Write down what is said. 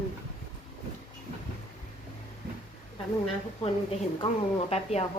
แป๊บนึงนะทุกคนจะเห็นกล้องมัวแป๊บเดียว